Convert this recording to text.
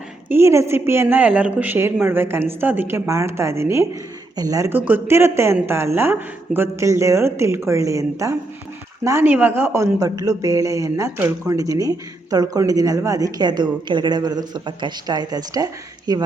ಈ ರೆಸಿಪಿಯನ್ನು ಎಲ್ಲರಿಗೂ ಶೇರ್ ಮಾಡಬೇಕನ್ನಿಸ್ತು, ಅದಕ್ಕೆ ಮಾಡ್ತಾಯಿದ್ದೀನಿ. ಎಲ್ಲರಿಗೂ ಗೊತ್ತಿರುತ್ತೆ ಅಂತ ಅಲ್ಲ, ಗೊತ್ತಿಲ್ಲದೆ ಇರೋರು ತಿಳ್ಕೊಳ್ಳಿ ಅಂತ. ನಾನಿವಾಗ ಒಂದು ಬಟ್ಲು ಬೇಳೆಯನ್ನು ತೊಳ್ಕೊಂಡಿದ್ದೀನಲ್ವ, ಅದಕ್ಕೆ ಅದು ಕೆಳಗಡೆ ಬರೋದಕ್ಕೆ ಸ್ವಲ್ಪ ಕಷ್ಟ ಆಯ್ತು ಅಷ್ಟೇ. ಇವಾಗ.